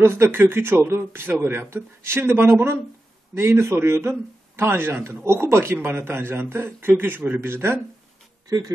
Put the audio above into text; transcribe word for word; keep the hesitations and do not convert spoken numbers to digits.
Burası da kök üç oldu. Pisagor yaptın. Şimdi bana bunun neyini soruyordun? Tanjantını. Oku bakayım bana tanjantı. Kök üç bölü birden. Kök